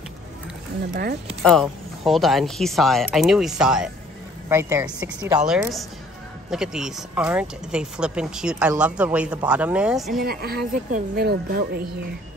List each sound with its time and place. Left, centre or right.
1.4 s speech: centre
10.2 s speech: right